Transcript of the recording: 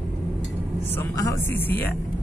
Some houses here.